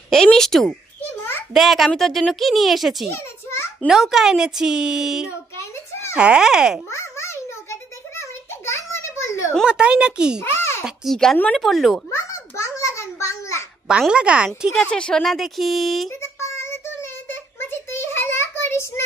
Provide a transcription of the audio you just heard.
এই মিষ্টু, দেখ আমি তোর জন্য কি নিয়ে এসেছি। নৌকা এনেছি। নৌকা এনেছো? হ্যাঁ। মা, মা, এই নৌকাটা দেখে না আমার একটা গান মনে পড়লো। উমা, তাই নাকি? তা কি গান মনে পড়লো? মামা, বাংলা গান। বাংলা। বাংলা গান, ঠিক আছে, শোনা দেখি। পাল তুলে দে মাঝি, তুই হেলা করিস না।